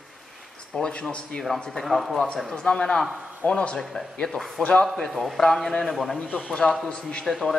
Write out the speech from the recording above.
společnosti v rámci té kalkulace. To znamená, ono řekne, je to v pořádku, je to oprávněné, nebo není to v pořádku, snižte to.